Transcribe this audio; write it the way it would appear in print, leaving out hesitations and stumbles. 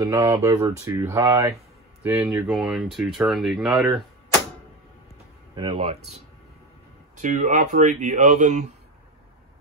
The knob over to high, then you're going to turn the igniter and it lights. To operate the oven,